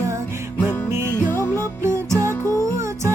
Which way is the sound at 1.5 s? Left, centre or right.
Right.